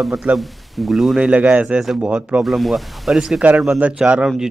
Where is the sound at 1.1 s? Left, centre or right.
Right.